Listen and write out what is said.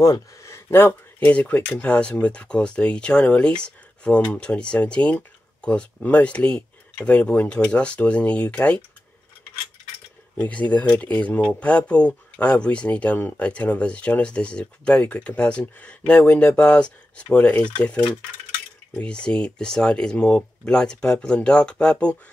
Now, here's a quick comparison with, of course, the China release from 2017. Of course, mostly available in Toys R Us stores in the UK. We can see the hood is more purple. I have recently done a Tellon vs China, so this is a very quick comparison. No window bars, spoiler is different. We can see the side is more lighter purple than darker purple.